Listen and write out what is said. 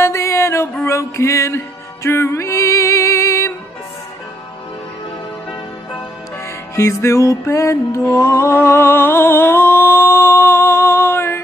At the end of broken dreams, he's the open door.